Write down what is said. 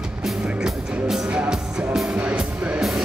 Dein kaltes Herz zerreißt mich.